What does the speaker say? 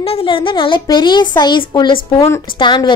சின்னதுலேருந்து நல்ல பெரிய சைஸ் உள்ள ஸ்பூன் ஸ்டாண்ட்.